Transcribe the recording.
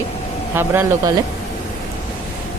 হাবড়া লোকালে।